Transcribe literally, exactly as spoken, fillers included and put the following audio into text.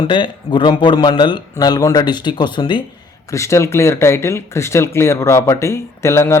అంటే గుర్రంపోడు మండల్, నల్గొండ డిస్టిక్ వస్తుంది. Crystal clear title, crystal clear property, Telangana.